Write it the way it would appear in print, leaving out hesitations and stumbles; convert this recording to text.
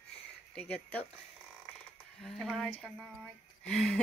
ありがとう。やばい、時間ない。